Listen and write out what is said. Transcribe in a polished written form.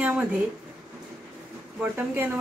यामध्ये बॉटम.